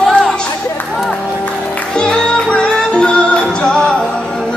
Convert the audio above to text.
Here in the dark.